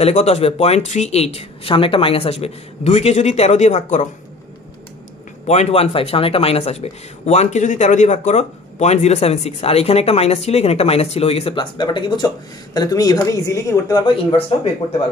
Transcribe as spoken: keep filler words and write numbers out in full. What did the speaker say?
তাহলে কত আসবে? Point three eight, সামনে একটা মাইনাস আসবে। দুইকে যদি তেরো দিয়ে ভাগ করো, point one five, সামনে একটা মাইনাস আসবে। ওয়ানকে যদি তেরো দিয়ে ভাগ করো, point zero seven six. আর এখানে একটা মাইনাস ছিল, এখানে একটা মাইনাস ছিল, হয়ে গেছে প্লাস। ব্যাপারটা কি বুঝছো? তাহলে তুমি এভাবে ইজিলি কি করতে পারবে? ইনভার্সটাও বের করতে পারবে।